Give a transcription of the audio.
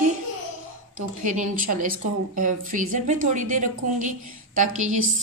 तो फिर इंशाल्लाह इसको फ्रीज़र में थोड़ी देर रखूँगी ताकि ये।